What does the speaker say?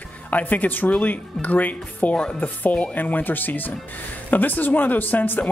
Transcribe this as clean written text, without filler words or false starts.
I think it's really great for the fall and winter season. Now, this is one of those scents that